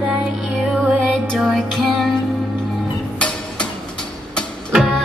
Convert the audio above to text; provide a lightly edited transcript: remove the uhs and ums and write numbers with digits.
That you adore can.